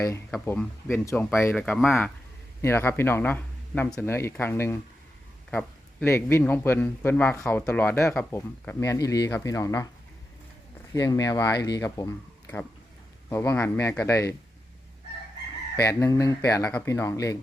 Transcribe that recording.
ครับผมเว้นช่วงไปแล้วก็มา นี่แหละครับพี่น้องเนาะนำเสนออีกครั้งหนึ่ง ครับเลขวิ่นของเพิ่นเพิ่นว่าเข่าตลอดเด้อครับผมกับแมนอีหลีครับพี่น้องเนาะ เพียงแม่วาอีหลีครับผมครับ บอกว่างันแม่ก็ได้8118แล้วครับพี่น้องเลข